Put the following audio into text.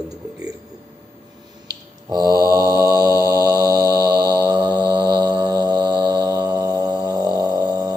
வந்து கொண்டே இருக்கும். ஆ.